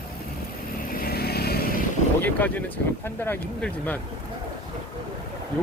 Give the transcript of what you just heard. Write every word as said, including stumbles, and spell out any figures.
거기까지는 제가 판단하기 힘들지만.